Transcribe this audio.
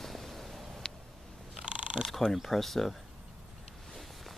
That's quite impressive.